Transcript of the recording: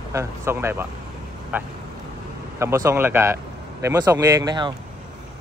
เออ ส่งได้บ่ ไป คันบ่ส่งแล้วก็ได้มาส่งเองเด้เฮา